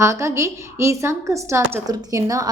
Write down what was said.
ಹಾಗಾಗಿ ಈ ಸಂಕಷ್ಟ ಚತುರ್ಥಿಯನ್ನ